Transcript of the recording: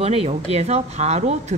이번에 여기에서 바로.